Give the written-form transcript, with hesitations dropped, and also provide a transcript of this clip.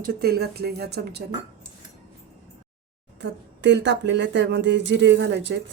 तेल घातले ह्या चमच्याने. तर तेल तापलेलं आहे, त्यामध्ये जिरे घालायचे आहेत.